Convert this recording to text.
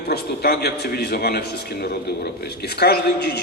Po prostu tak, jak cywilizowane wszystkie narody europejskie. W każdej dziedzinie.